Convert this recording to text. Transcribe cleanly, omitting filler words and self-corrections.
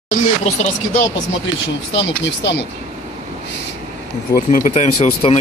Остальные просто раскидал, посмотреть, что встанут, не встанут. Вот мы пытаемся установить.